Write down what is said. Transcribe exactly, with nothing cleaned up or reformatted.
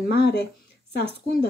Mare, să ascundă.